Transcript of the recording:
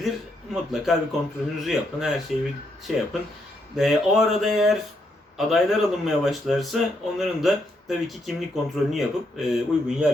Mutlaka bir kontrolünüzü yapın. Her şeyi bir şey yapın. O arada eğer adaylar alınmaya başlarsa onların da tabii ki kimlik kontrolünü yapıp uygun yer.